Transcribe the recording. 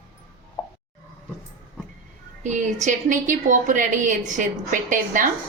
ఈ చట్నీకి పోపు రెడీ చేసి పెట్టేద్దాం.